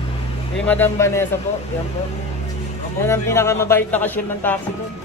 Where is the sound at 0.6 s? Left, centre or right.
Centre.